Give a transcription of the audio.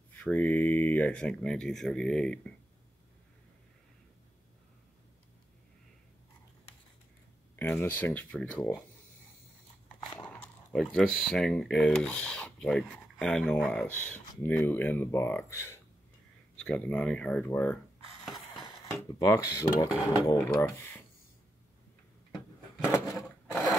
Pre, I think, 1938. And this thing's pretty cool. Like, this thing is like NOS, new in the box. It's got the mounting hardware. The box is a little rough.